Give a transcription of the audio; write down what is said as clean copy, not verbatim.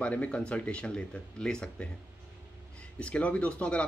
बारे में कंसल्टेशन ले सकते हैं। इसके अलावा भी दोस्तों, अगर